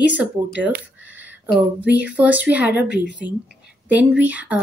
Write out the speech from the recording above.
Supportive. We had a briefing, then we